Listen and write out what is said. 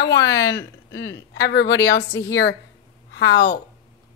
I want everybody else to hear how